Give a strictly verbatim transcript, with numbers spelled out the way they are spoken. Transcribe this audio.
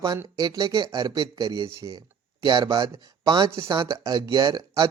એટલે કે અર્પિત કરીએ છીએ. ત્યારબાદ પાંચ સાત અગિયાર.